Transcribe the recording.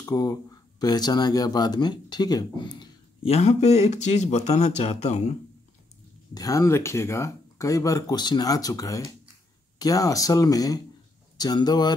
को पहचाना गया बाद में। ठीक है, यहाँ पे एक चीज़ बताना चाहता हूँ, ध्यान रखिएगा, कई बार क्वेश्चन आ चुका है, क्या असल में चंदवार।